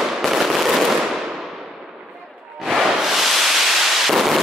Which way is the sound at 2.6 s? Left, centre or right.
Centre.